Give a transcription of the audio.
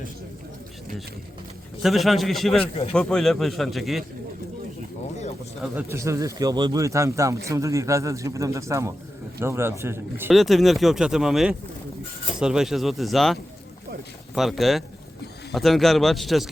Trzy dyszki. Te wyszwanczyki siwe, po ile wyszwanczyki? A te 4 dyszki, o, bo były tam i tam. Są drugiej klasy, to się pytam tak samo. Dobra, przecież. Ile te winerki obciate mamy? 120 zł za parkę. A ten garbacz czeski.